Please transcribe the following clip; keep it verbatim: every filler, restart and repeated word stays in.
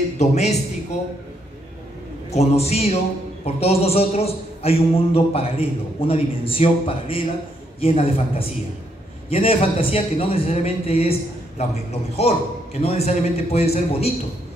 Doméstico, conocido por todos nosotros, hay un mundo paralelo, una dimensión paralela llena de fantasía. Llena de fantasía que no necesariamente es lo mejor, que no necesariamente puede ser bonito.